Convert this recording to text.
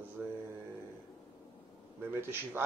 אז באמת יש 7.